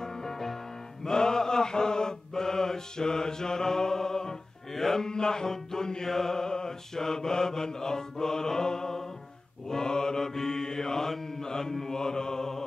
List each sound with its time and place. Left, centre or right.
0.0 s music: centre
1.0 s mantra: left